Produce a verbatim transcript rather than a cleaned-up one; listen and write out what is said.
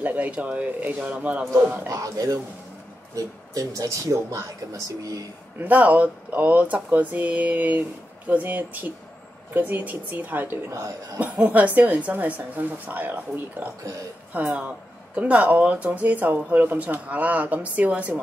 你再你再諗一諗都唔啦。怕嘅，都唔你你唔使黐到好埋噶嘛燒衣。唔得，我我執嗰支嗰支鐵嗰支鐵枝太短啦，係係冇啊！燒完真係成身濕晒㗎啦，好熱㗎啦。 OK。係啊，咁但係我總之就去到咁上下啦，咁燒嗰陣時。